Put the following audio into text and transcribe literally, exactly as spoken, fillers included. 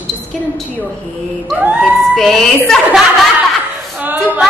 Just get into your head and headspace. Oh.